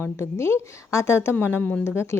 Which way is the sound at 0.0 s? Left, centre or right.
Left.